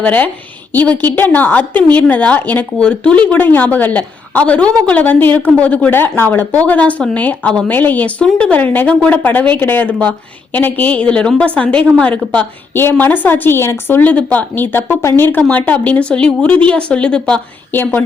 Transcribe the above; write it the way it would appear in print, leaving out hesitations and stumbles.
தவிர இவகிட்ட நான் அத்து மீறினதா எனக்கு ஒரு துளி கூட ஞாபகம் இல்லை. அவ ரூமுக்குள்ள வந்து இருக்கும்போது கூட நான் அவளை போக தான் சொன்னேன். அவ மேல என் சுண்டு விரல் நெகம் கூட படவே கிடையாதுப்பா. எனக்கு இதுல ரொம்ப சந்தேகமா இருக்குப்பா. என் மனசாட்சி எனக்கு சொல்லுதுப்பா, நீ தப்பு பண்ணிருக்க மாட்ட அப்படின்னு சொல்லி உறுதியா சொல்லுதுப்பா. என்